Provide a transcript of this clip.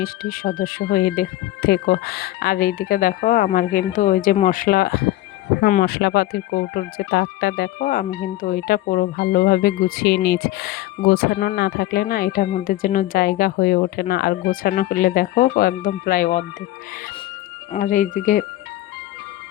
মিষ্টির সদস্য হয়ে থেকো। আর এইদিকে দেখো আমার কিন্তু ওই যে মশলাপাতির কৌটোর যে তাকটা দেখো, আমি কিন্তু ওইটা পুরো ভালোভাবে গুছিয়ে নিয়েছি। গোছানো না থাকলে না এটার মধ্যে যেন জায়গা হয়ে ওঠে না, আর গোছানো হলে দেখো একদম প্রায় অর্ধেক। আর এইদিকে।